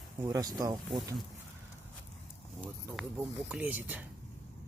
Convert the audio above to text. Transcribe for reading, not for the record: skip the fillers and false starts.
Вырастал потом. Вот новый бамбук лезет.